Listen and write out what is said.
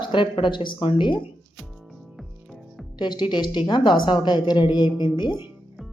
Subscribe కూడా చేసుకోండి. Tasty టేస్టీగా దోస ఆవకాయ అయితే రెడీ అయిపోయింది.